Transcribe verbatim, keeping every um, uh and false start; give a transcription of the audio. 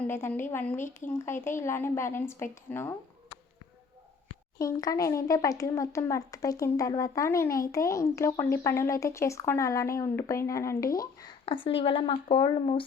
ఉండేదండి. One week ఇంకా అయితే ఇలానే బ్యాలెన్స్ పెట్టాను. ఇంకా నేనైతే బట్టలు మొత్తం మడత పెట్టిన తర్వాత నేనైతే ఇంట్లో కొన్ని పనులు అయితే చేసుకొని అలానే ఉండిపోయినానండి. అసలు ఇవాళ మా కోళ్ళు మూసి.